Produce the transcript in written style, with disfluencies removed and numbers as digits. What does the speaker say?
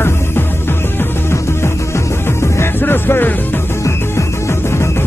Into this game.